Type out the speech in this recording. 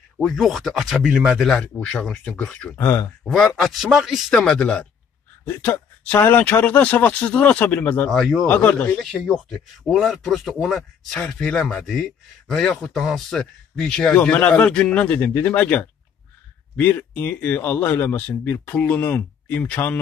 O yoxdur, aça bilmədilər o uşağın üstünü 40 gün. Hə. Var, açmaq istəmədilər. Səhlənkarlıqdan savadsızlığını aça bilmədilər. Ha, yox, elə şey yoxdur. Onlar prosta ona sərf eləmədi və yaxud da hansısa bir şeyə. Yox, mən əvvəl gündən dedim. Dedim əgər bir Allah eləməsin, bir pullunun, imkanının.